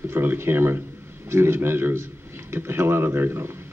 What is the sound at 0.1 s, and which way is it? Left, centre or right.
A man's voice, right.